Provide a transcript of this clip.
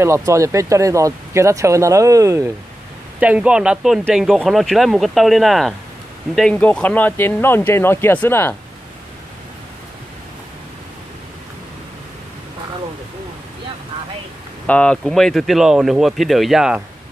Los txog ces peb coj nej los kiag thaj chaw ntag na. Caij nkoj nrad tuaj nres nkaus qhov no tsis laib mus ko taw li na. Nres nkaus qhov no ces noj ntses no kiag xwb na. Kuv muaj ib tug tij laug nws hu ua Phib Dawm Yaj.